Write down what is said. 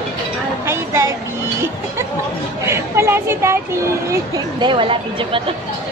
Hi, Daddy! Wala si Daddy! Hindi, wala. Video pa to.